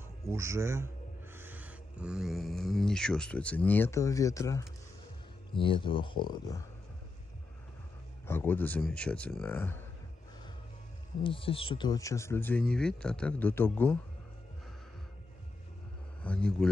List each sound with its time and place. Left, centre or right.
0.3 s a man's voice: centre
8.3 s speech: centre
11.2 s speech: left
16.2 s speech: centre